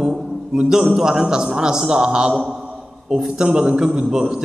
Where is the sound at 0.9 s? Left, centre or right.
Centre.